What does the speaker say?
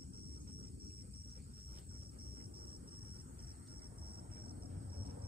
(no speech)